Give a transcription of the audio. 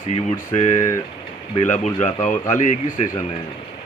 Seawood से बेलापुर जाता हो, खाली एक ही स्टेशन है।